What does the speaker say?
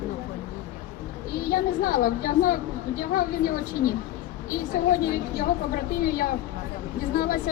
І я не знала, вдягав він його чи ні. І сьогодні від його побратимів я дізналася.